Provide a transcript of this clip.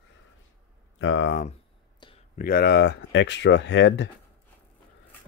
We got a extra head.